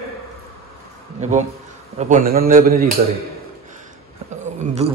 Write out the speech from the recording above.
ഇപ്പം പെണ്ണുങ്ങളുണ്ടെ പിന്നെ ചീത്ത അറിയും.